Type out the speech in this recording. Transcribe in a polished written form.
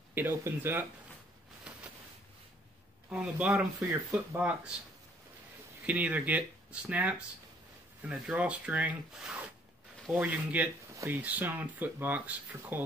It opens up. On the bottom for your footbox, you can either get snaps and a drawstring, or you can get the sewn footbox for cold.